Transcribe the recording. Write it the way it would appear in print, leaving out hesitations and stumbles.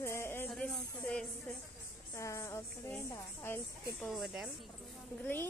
This is okay. I'll skip over them. Green.